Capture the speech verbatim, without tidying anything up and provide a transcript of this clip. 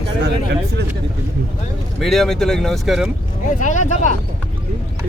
Media మిత్రులకు నమస్కారం.